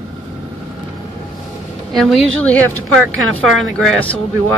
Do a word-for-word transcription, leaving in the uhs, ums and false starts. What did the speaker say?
And we usually have to park kind of far in the grass, so we'll be walking.